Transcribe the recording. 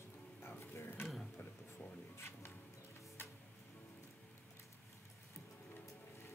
After I put it before the H1.